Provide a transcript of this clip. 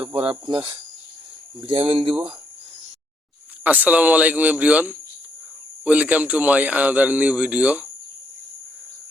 তারপর আপনার ভিটামিন দিব। আসসালামু আলাইকুম everyone, welcome to my another new video.